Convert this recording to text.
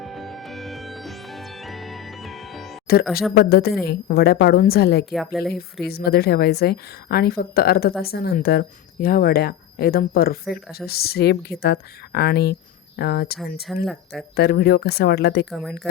तर अशा पद्धतीने वड्या पाडून झाल्या की आपल्याला हे फ्रीजमध्ये ठेवायचं आहे आणि फक्त अर्धा तासानंतर ह्या वड्या एकदम परफेक्ट अशा शेप घेतात आणि छान छान लागतात. तर व्हिडिओ कसा वाटला ते कमेंट करा.